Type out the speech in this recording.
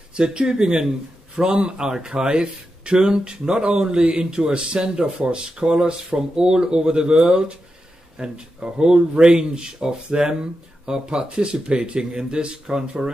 The Tübingen Fromm Archive turned not only into a center for scholars from all over the world, and a whole range of them are participating in this conference.